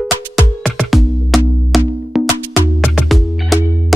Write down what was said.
(no speech)